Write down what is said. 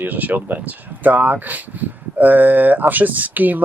Że się odbędzie. Tak. A wszystkim